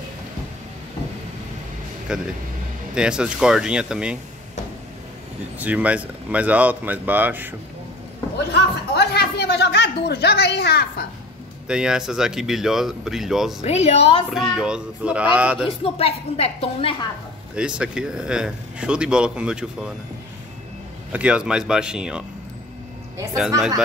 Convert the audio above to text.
Cadê? Tem essas de cordinha também. De mais alto, mais baixo. Hoje Rafinha vai jogar duro. Joga aí, Rafa. Tem essas aqui brilhosa. Brilhosa. Brilhosa, dourada. Isso no pé fica um deton, né, Rafa? Isso aqui é show de bola, como meu tio falou, né? Aqui as mais baixinhas, ó. Essas mais